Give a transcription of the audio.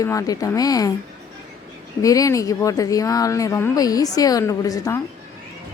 மாட்டிட்டோமே. பிரியாணிக்கு போட்டது இவன் ஆளுன்னு ரொம்ப ஈஸியாக கண்டுபிடிச்சிட்டான்.